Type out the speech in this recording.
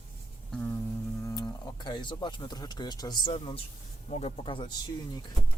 Ok, zobaczmy troszeczkę jeszcze z zewnątrz. Mogę pokazać silnik.